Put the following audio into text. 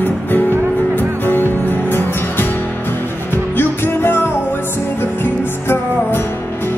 You can always hear the king's call.